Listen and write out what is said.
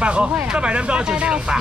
块，大白咱多少钱？200。